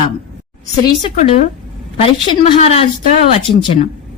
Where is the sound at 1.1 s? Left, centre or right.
Left.